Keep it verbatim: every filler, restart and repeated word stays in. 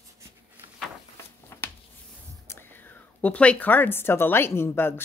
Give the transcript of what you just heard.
We'll play cards till the lightning bugs.